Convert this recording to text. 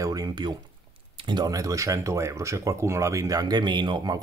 euro in più, intorno ai 200 euro. C'è qualcuno la vende anche meno, ma